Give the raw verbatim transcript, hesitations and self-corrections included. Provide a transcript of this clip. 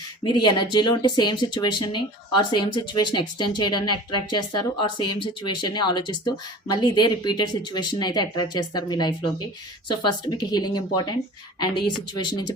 మీరు ఈ ఎనర్జీలో ఉంటే సేమ్ సిచ్యువేషన్ని are same situation extend చేయడాన్ని అట్రాక్ట్ చేస్తారు, are same సిచ్యువేషన్ని ఆలోచిస్తూ మళ్ళీ ఇదే రిపీటెడ్ సిచ్యువేషన్ అయితే అట్రాక్ట్ చేస్తారు మీ లైఫ్లోకి. సో ఫస్ట్ మీకు healing important and ఈ సిచ్యువేషన్ నుంచి.